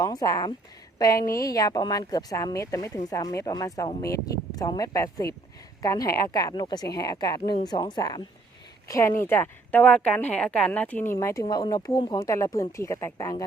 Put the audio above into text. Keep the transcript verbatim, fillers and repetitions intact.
อง สาม แปลงนี้ยาวประมาณเกือบ สาม เมตร แต่ไม่ถึง สาม เมตร ประมาณ สอง เมตร สองเมตรแปดสิบ การหายอากาศนกกระเสียงหายอากาศ หนึ่ง สอง สาม แค่นี้จ้ะ แต่ว่าการหายอากาศหน้าที่นี้หมายถึงว่าอุณหภูมิของแต่ละพื้นที่ก็แตกต่างกัน